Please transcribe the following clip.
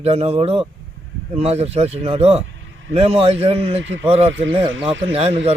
అనేవాడు మాకు చేసినాడు. మేము 5 ఏళ్ళ నుంచి పోరాడుతున్నాం, మాకు న్యాయం.